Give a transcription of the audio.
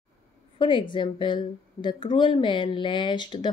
For example, the cruel man lashed the